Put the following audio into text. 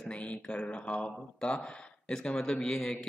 नहीं कर रहा होता। इसका मतलब ये है कि।